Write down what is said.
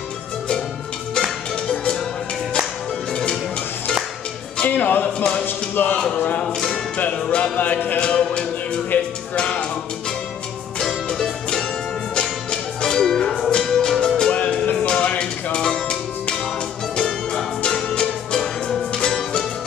Ain't all that much to love around. Better run like hell when you hit the ground. When the morning comes.